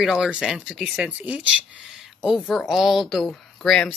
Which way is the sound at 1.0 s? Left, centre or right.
Right.